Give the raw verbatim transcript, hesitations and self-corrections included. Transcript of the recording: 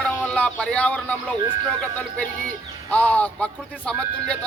వల్ల పర్యావరణంలో ఉష్ణోగ్రతలు పెరిగి ఆ ప్రకృతి సమతుల్యత.